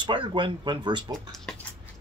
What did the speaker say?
Spider-Gwen Gwenverse book.